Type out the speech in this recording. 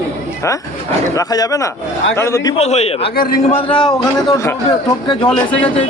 হ্যাঁ, রাখা যাবে না, তাহলে তো বিপদ হয়ে যাবে। আগের রিং বাঁধটা ওখানে তো টপকে জল এসে গেছে।